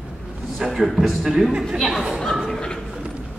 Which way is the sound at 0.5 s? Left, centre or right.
Centre.